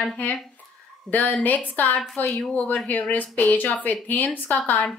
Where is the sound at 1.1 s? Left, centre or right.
Left.